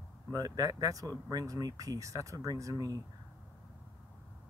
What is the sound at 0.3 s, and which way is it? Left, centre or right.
Speech, right.